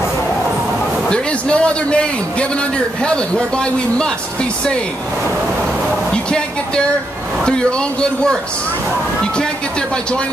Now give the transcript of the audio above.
There is no other name given under heaven whereby we must be saved. You can't get there through your own good works. You can't get there by joining.